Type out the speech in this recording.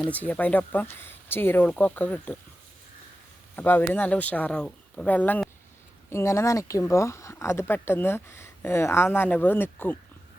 ചെയ്യുക. അപ്പോൾ അതിന്റെ ഒപ്പം ചീരകൾക്കൊക്കെ കിട്ടും. അപ്പോൾ അവർ നല്ല ഉഷാറാവും. അപ്പോൾ വെള്ളം ഇങ്ങനെ നനയ്ക്കുമ്പോൾ അത് പെട്ടെന്ന് ആ നനവ് നിൽക്കും.